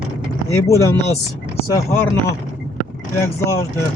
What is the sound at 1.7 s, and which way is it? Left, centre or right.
Speech, centre.